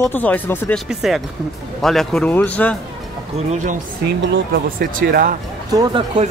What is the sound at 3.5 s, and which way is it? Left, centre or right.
Speech, right.